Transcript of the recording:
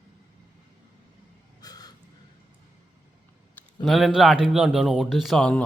എന്നാലും എന്റെ ഒരു ആർട്ടിക്കിൾ കണ്ടാണ് ഓട്ടിസം ആണെന്നോ.